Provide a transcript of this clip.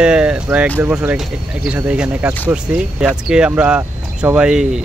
প্রায় 1-1.5 বছর একই সাথে এখানে কাজ করছি। আজকে আমরা সবাই।